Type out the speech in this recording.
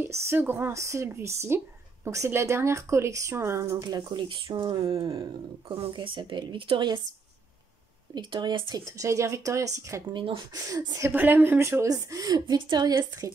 Ce grand, celui-ci. Donc c'est de la dernière collection, hein, donc la collection, comment qu'elle s'appelle? Victoria Street. J'allais dire Victoria's Secret, mais non, c'est pas la même chose. Victoria Street.